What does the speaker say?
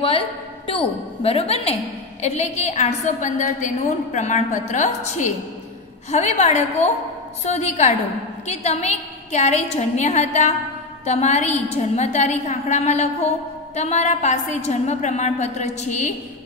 2, બરોબર ને? એટલે કે 815 તેનું પ્રમાણપત્ર છે. હવે બાળકો, શોધી કાઢો કે તમે ક્યારે જન્મ્યા હતા. તમારી જન્મ તારીખ આંકડામાં લખો. તમારા પાસે જન્મ પ્રમાણપત્ર છે?